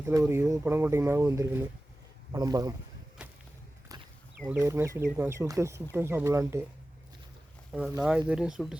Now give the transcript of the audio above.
ஒரு 20 பனங்கொட்டைக்கு மேலே வந்திருக்குன்னு பனம்பழம். உங்கள்ட்ட ஏற்கனவே சொல்லியிருக்கேன், சுட்டு சுட்டும் சாப்பிட்லான்ட்டு. ஆனால் நான் இது வரையும் சுட்டு.